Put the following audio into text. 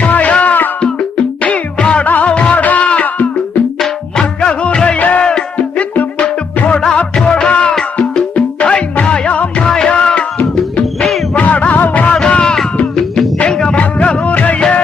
மாயா நீ வாடா வாடா, மக்ககுரைய தித்து புட்டு போடா போடா. ஐ மாயா மாயா நீ வாடா வாடா, எங்க மக்ககுரைய.